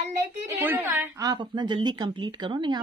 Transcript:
कोई आप अपना जल्दी कंप्लीट करो, नहीं।